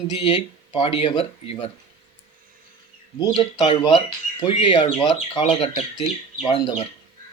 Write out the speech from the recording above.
பாடியவர் இவர். பூதத்தாழ்வார் பொய்கையாழ்வார் காலகட்டத்தில் வாழ்ந்தவர்.